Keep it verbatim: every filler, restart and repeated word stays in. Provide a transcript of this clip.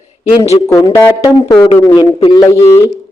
இன்று கொண்டாட்டம் போடும் என் பிள்ளையே.